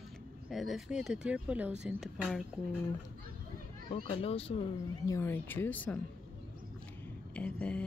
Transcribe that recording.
Edhe fëmijët e tjerë po lozin te parku. Po ka lozur një orë e gjysëm. Edhe.